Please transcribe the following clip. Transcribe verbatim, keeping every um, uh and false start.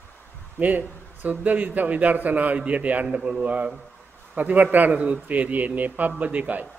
මේ සුද්ධ විදර්ශනා විදිහට යන්න පුළුවන්. සතිපට්ඨාන සූත්‍රයේ තියෙන්නේ පබ්බ දෙකයි.